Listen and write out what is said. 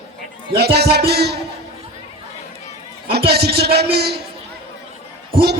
याच्यासाठी आमच्या शिक्षकांनी खूप.